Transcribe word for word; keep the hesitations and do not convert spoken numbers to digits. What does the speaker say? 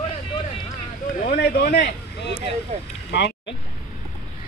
दोन आहे, दोन आहे. माउंट.